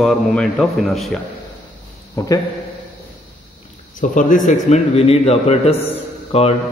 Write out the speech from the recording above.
For moment of inertia. Okay. So for this experiment we need the apparatus called